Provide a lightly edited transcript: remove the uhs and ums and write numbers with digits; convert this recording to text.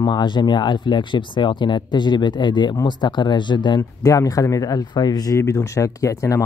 مع جميع ال flagship، سيعطينا تجربة أداء مستقرة جدا، داعم لخدمة ال 5G بدون شك. يأتينا مع.